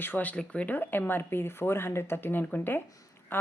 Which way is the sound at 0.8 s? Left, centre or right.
Left.